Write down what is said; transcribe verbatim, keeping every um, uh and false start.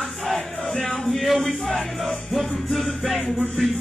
Down here we welcome to the bank with beef.